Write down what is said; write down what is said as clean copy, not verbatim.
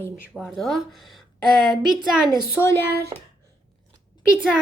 Bu arada o. Bir tane Soler. Bir tane.